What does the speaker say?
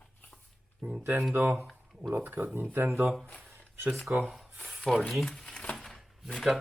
Nintendo, ulotkę od Nintendo. Wszystko w folii. Delikatnie.